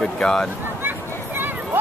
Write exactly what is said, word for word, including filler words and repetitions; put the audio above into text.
Good God.